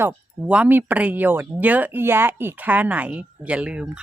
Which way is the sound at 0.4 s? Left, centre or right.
Right.